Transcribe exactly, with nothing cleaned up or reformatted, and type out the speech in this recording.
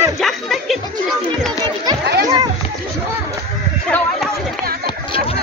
Жақындап кеттіңдер сендер.